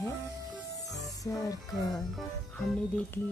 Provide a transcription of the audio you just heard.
है सर्कल। हमने देख लिया।